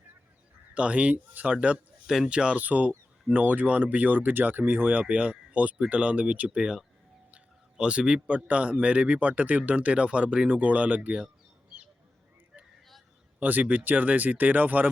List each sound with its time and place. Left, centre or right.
0.7 s speech: right
2.0 s speech: centre
2.3 s speech: right
2.6 s speech: right
5.0 s speech: right
7.3 s a sound: right
8.4 s speech: right
13.4 s speech: right